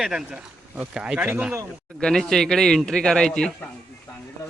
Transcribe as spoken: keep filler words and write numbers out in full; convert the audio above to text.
आहे त्यांचा. अहो, काय चला, गणेशच्या इकडे एंट्री करायची.